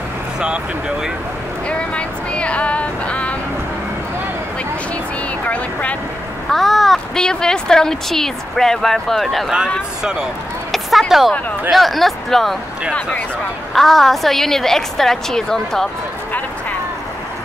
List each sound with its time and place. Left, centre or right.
0.4 s speech: centre
1.7 s female singing: centre
5.4 s speech: left
6.5 s a woman's voice: centre
10.7 s a woman's voice: centre
13.7 s a woman's voice: centre